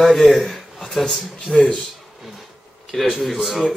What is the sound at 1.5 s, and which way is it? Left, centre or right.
Speech, left.